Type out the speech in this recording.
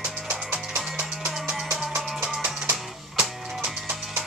(no speech)